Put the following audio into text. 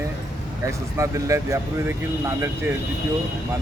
काही सूचना दिलेल्या आहेत. यापूर्वी देखील नांदेडचे SDPO.